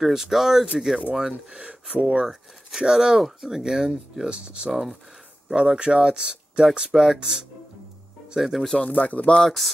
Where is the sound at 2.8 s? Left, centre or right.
Right.